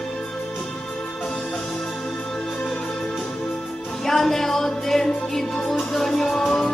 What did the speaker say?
Я не один іду до нього.